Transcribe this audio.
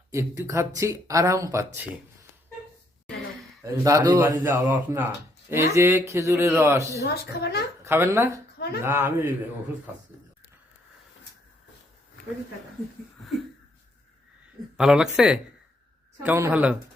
একটু খাচ্ছি, আরাম পাচ্ছি। দাদু। রস না। এই যে খেজুরের রস। রস খাবা না? খাবেন না? না, আমি ওষুধ খাচ্ছি। ভালো লাগছে? কেমন ভালো?